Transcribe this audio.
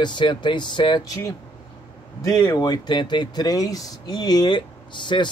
67, D 83 e E